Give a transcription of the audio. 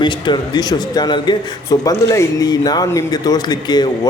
Mister ದಿಶೋಸ್ ಚಾನಲ್ಗೆ. So ಬಂದಲೆ ಇಲ್ಲಿ ನಾನು ನಿಮಗೆ ತೋರಿಸ್ಲಿಕ್ಕೆ.